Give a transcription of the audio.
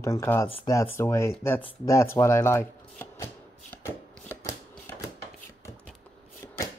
Open cards. That's the way. That's what I like.